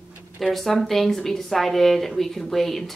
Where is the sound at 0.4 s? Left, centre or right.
Centre.